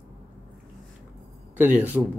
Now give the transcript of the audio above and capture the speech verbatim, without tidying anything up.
这里也是五。